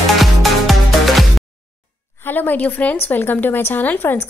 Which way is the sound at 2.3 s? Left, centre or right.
Left.